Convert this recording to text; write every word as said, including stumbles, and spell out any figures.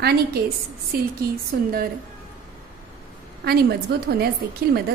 आणि case silkie, सुंदर आणि मजबूत होण्यास देखील मदत.